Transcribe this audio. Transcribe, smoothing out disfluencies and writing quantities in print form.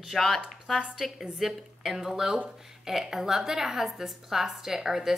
Jot plastic zip envelope. I love that it has this plastic or